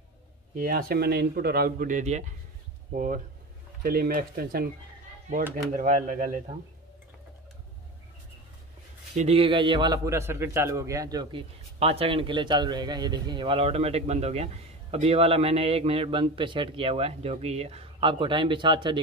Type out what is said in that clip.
ये यहाँ से मैंने इनपुट और आउटपुट दे दिया है। और चलिए मैं एक्सटेंशन बोर्ड के अंदर वायर लगा लेता हूँ। ये देखिएगा ये वाला पूरा सर्किट चालू हो गया, जो कि 5 सेकंड के लिए चालू रहेगा। ये देखिए ये वाला ऑटोमेटिक बंद हो गया। अब ये वाला मैंने 1 मिनट बंद पे सेट किया हुआ है, जो कि आपको टाइम भी साथ साथ।